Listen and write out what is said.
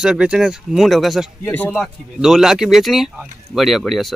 Sir बेचने mood होगा sir? ये 2 लाख की। 2 लाख की बेचनी है। बढ़िया बढ़िया सर।